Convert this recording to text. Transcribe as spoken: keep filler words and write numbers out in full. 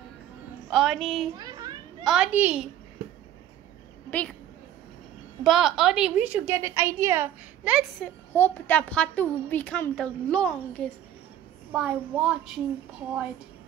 Oni, Oni, big, but Oni, we should get an idea. Let's hope that part two will become the longest by watching part.